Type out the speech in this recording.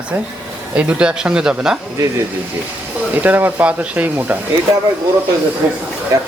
আছে, এই দুটো একসঙ্গে যাবে না? জি জি জি জি। এটার আবার পা তো সেই মোটা। এটা আবার গরু তো খুব।